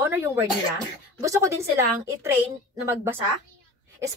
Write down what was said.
Honor yung word nila. Gusto ko din silang i-train na magbasa.